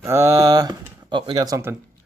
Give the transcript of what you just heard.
Oh, we got something.